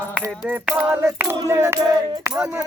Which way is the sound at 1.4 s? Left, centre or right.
Right.